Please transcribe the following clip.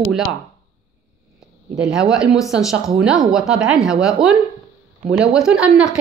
إذا الهواء المستنشق هنا هو طبعا هواء ملوث أم نقي؟